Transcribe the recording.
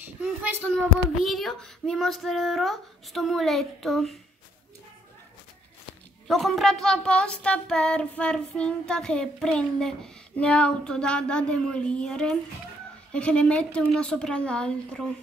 In questo nuovo video vi mostrerò sto muletto. L'ho comprato apposta per far finta che prende le auto da demolire e che le mette una sopra l'altro.